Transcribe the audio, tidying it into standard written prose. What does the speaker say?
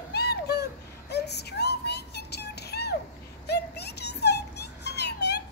Man cub and stroll right into town and be just like the other man.